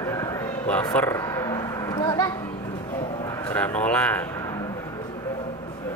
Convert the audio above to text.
Wafer. Granola.